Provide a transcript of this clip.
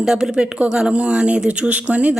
డబ్బులు పెట్టుకోగలము అనేది చూసుకొని.